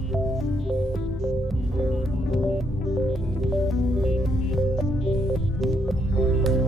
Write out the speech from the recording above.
(no speech)